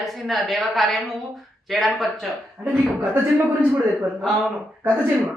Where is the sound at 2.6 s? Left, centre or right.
Right.